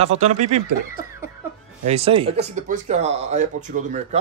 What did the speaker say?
Tá faltando pipi preto. É isso aí. É que assim, depois que a Apple tirou do mercado,